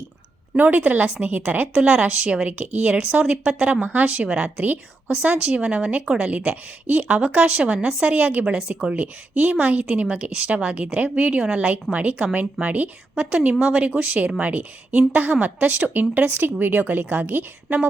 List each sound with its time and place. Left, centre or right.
0.5 s a woman's voice: right